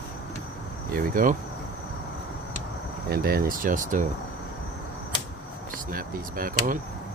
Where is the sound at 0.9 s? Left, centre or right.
Right.